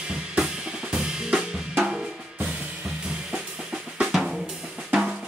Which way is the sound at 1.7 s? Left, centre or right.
Centre.